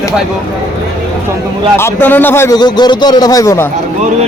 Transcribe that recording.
আপনারা না পাইবো, গরু তো আর এটা পাইবো না। গরু।